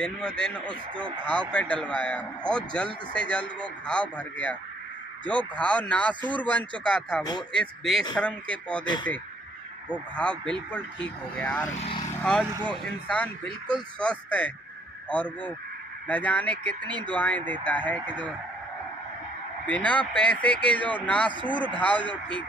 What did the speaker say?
दिन ब दिन उस जो घाव पे डलवाया, बहुत जल्द से जल्द वो घाव भर गया। जो घाव नासूर बन चुका था वो इस बेशरम के पौधे से वो घाव बिल्कुल ठीक हो गया और आज वो इंसान बिल्कुल स्वस्थ है। और वो न जाने कितनी दुआएं देता है कि जो बिना पैसे के जो नासूर घाव जो ठीक।